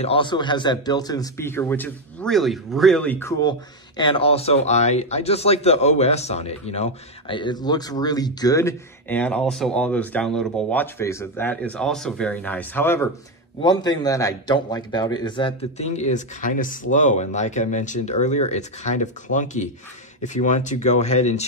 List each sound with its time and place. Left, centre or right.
0.0 s a man's voice: centre